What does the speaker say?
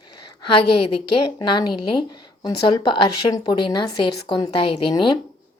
ಹಾಗೆ ಇದಕ್ಕೆ ನಾನಿಲ್ಲಿ ಒಂದು ಸ್ವಲ್ಪ ಅರ್ಶಿಣ ಪುಡಿನ ಸೇರಿಸ್ಕೊತಾ ಇದ್ದೀನಿ.